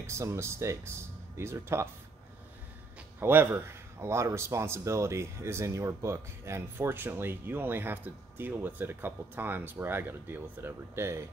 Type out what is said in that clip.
Some mistakes. These are tough. However, a lot of responsibility is in your book, and fortunately, you only have to deal with it a couple times where I got to deal with it every day.